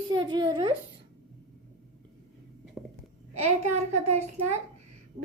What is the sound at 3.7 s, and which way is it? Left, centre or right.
Speech, right.